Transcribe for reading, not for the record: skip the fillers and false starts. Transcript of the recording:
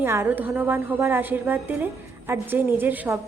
আরও ধনবান হবার আশীর্বাদ দিলে, আর যে নিজের সব।